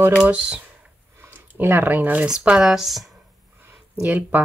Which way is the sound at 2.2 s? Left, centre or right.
Centre.